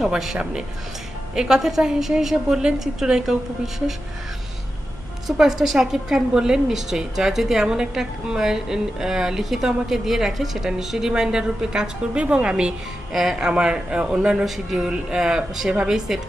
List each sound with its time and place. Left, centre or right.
0.0 s a woman's voice: centre
5.4 s a woman's voice: centre